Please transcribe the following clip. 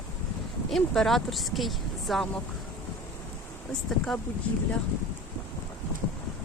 Імператорський замок. Ось така будівля.